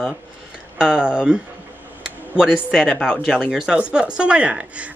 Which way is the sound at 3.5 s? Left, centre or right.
Centre.